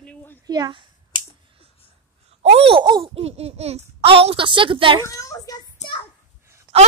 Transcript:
Yeah. Oh. I almost got stuck up there. I almost got stuck.